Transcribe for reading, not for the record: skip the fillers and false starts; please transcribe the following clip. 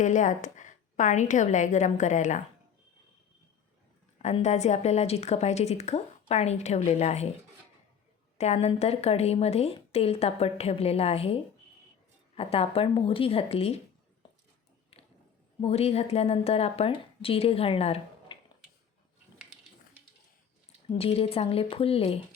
तेलात पाणी ठेवलं आहे गरम करायला. अंदाजे आपल्याला जितकं पाहिजे तितकं पाणी ठेवलेलं आहे. त्यानंतर कढईमध्ये तेल तापत ठेवलेलं आहे. आता आपण मोहरी घातली. मोहरी घातल्यानंतर आपण जिरे घालणार. जिरे चांगले फुलले.